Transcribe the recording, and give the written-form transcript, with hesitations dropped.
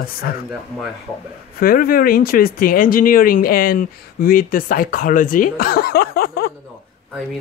Kind of my hobby. Very, very interesting. Engineering and with the psychology. No. I mean.